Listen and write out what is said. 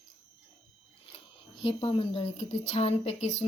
हे पहा मंडळी, किती छानपैकी.